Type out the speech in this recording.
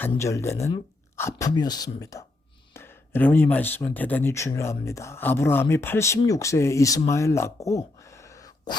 단절되는 아픔이었습니다. 여러분, 이 말씀은 대단히 중요합니다. 아브라함이 86세에 이스마엘 낳고